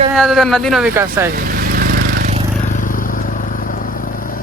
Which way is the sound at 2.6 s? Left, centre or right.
Left.